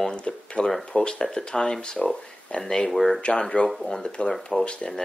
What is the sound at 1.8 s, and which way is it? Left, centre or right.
Speech, left.